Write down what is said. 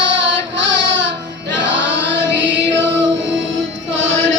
Dravid Utkal.